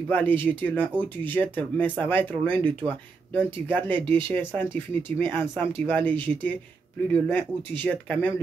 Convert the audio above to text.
Vas les jeter loin ou tu jettes, mais ça va être loin de toi. Donc tu gardes les déchets, quand tu finis, tu mets ensemble, tu vas les jeter plus de loin ou tu jettes quand même.